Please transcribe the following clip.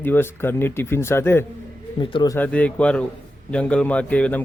દિવસ ઘરની ટિફિન સાથે મિત્રો સાથે એકવાર જંગલમાં કે એકદમ.